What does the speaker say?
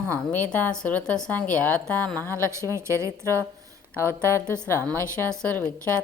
मेधा सुरत सांगे. आता महालक्ष्मी चरित्र अवतार दुसरा. महिषासूर विख्यात.